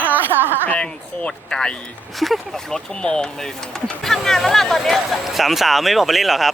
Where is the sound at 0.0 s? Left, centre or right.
Right.